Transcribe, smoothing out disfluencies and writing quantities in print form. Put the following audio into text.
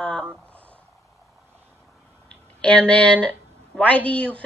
And then, why do you